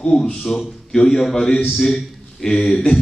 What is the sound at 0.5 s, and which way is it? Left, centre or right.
A man's voice, centre.